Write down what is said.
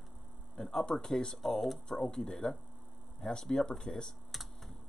An uppercase O for Okidata. It has to be uppercase.